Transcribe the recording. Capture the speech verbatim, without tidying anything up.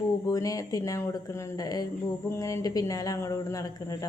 ബൂബുവിന് തിന്നാൻ കൊടുക്കുന്നുണ്ട്. ബൂബു ഇങ്ങനെ എന്റെ പിന്നാലെ അങ്ങോട്ടും ഇങ്ങോട്ടും നടക്കുന്നുണ്ട്.